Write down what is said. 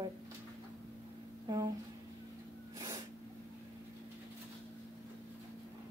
No.